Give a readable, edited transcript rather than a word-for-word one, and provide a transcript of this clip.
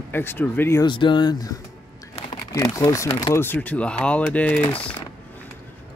Extra videos done. Getting closer and closer to the holidays.